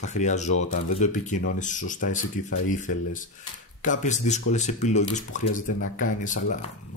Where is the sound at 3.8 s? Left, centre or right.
Left.